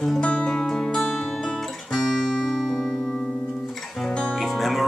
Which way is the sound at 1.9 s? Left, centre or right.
Centre.